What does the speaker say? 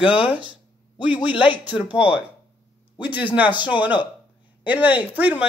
Guns. We late to the party. We just not showing up. And it ain't freedom.